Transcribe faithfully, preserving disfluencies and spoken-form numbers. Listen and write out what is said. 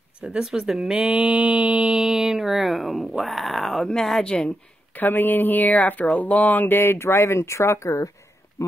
So this was the main room. Wow, imagine coming in here after a long day driving truck or